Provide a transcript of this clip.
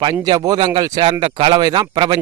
பஞ்சபூதங்கள் சேர்ந்த கலவை தான் பிரபஞ்சம்.